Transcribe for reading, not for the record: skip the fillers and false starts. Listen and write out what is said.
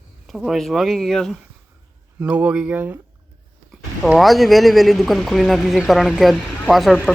તો પ્રાઇસ વાગી ગયા છે, 9 વાગી ગયા છે. તો આજે વહેલી વહેલી દુકાન ખોલી નાખી છે, કારણ કે પાછળ.